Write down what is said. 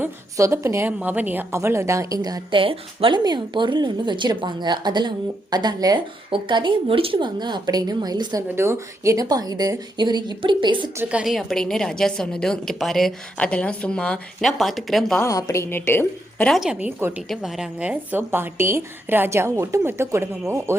சொதப்புன மவனே அவ்வளோதான். எங்கள் அத்தை வளமையாக பொருள் ஒன்று வச்சுருப்பாங்க, அதெல்லாம் அதால் உன் கதையை முடிச்சிடுவாங்க அப்படின்னு மயில் சொன்னதும், என்னப்பா இது இவர் இப்படி பேசிட்டு இருக்காரே அப்படின்னு ராஜா சொன்னதும், இங்கே பாரு அதெல்லாம் சும்மா நான் பார்த்துக்கிறேன் வா அப்படின்னுட்டு ராஜாவையும் கூட்டிட்டு வராங்க. ஸோ பாட்டி, ராஜா, ஒட்டுமொத்த குடும்பமும்.